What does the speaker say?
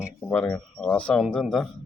பாருங்கள், ரசம் வந்து இந்த.